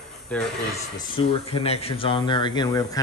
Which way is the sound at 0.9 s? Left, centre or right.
Centre.